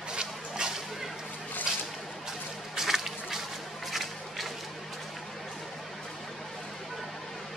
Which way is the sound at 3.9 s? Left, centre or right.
Centre.